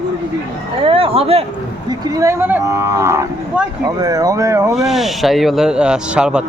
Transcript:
হবে, বিক্রি নাই মানে। হবে হবে হবে। শাহিওয়ালের ষাঁড় বাচ্চা।